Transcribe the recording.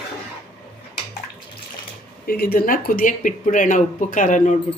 ಈಗ ಇದನ್ನು ಕುದಿಯಕ್ಕೆ ಬಿಟ್ಬಿಡೋಣ, ಉಪ್ಪು ಖಾರ ನೋಡ್ಬಿಟ್ಟು.